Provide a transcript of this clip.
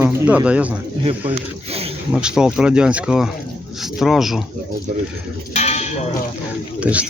Да, я знаю. На кшталт радянського стражу. Теж.